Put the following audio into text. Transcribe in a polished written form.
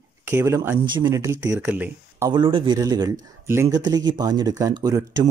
കേവലം 5 മിനിറ്റിൽ തീർക്കല്ലേ? അവളുടെ വിരലുകൾ ലിംഗത്തിലേക്ക് പാഞ്ഞെടുക്കാൻ ഒരൊറ്റ.